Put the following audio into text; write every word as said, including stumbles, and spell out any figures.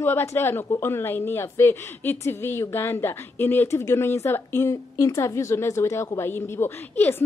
Tubabatira wano ku online yaffe E T V Uganda. Eno ye T V gy'onoonyeza interview zonna zewetaaga ku bayimbi bo. Yes.